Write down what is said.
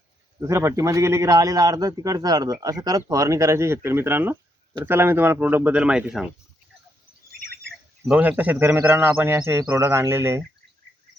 दुसऱ्या फट्टीमध्ये गेले की राहिलेलं अर्ध, तिकडचं अर्ध, असं करत फवारणी करायची शेतकरी मित्रांनो. तर चला, मी तुम्हाला प्रोडक्टबद्दल माहिती सांगतो. बघू शकता शेतकरी मित्रांनो, आपण हे असे प्रोडक्ट आणलेले आहे.